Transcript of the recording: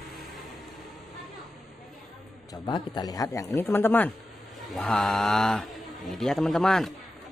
Coba kita lihat yang ini teman-teman. Wah, ini dia teman-teman.